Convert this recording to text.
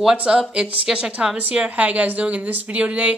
What's up? It's Sketch Thomas here. How you guys doing in this video today?